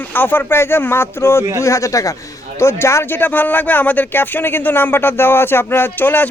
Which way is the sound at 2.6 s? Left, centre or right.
Left.